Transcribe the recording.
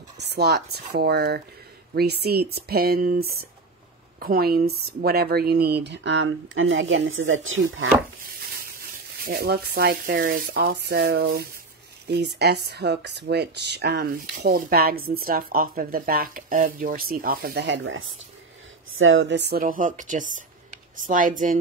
Slots for receipts, pins, coins, whatever you need. And again, this is a 2-pack. It looks like there is also these S-hooks, which hold bags and stuff off of the back of your seat, off of the headrest. So this little hook just slides in.